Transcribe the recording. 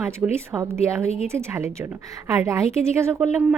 মাছগুলি সব দেওয়া হয়ে গিয়েছে ঝালের জন্য। আর রাহিকে জিজ্ঞাসা করলাম।